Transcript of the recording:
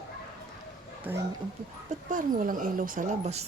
Time, ba't parang walang ilaw sa labas?